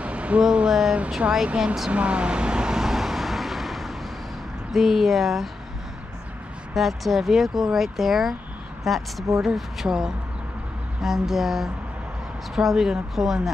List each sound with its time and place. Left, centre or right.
0.0 s a sound: right
0.4 s speech: centre
1.5 s speech: right
1.9 s vehicle: right; by 3.9 s centre
4.7 s speech: centre
6.7 s speech: centre